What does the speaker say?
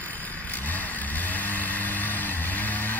(no speech)